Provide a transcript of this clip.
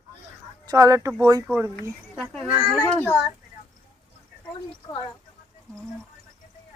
চল একটু বই পড়বি।